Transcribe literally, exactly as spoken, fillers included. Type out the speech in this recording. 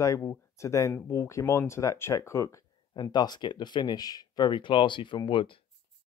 Able to then walk him on to that check hook and thus get the finish. Very classy from Wood.